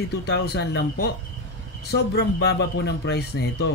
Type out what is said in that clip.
2,000 lang po. Sobrang baba po ng price na ito.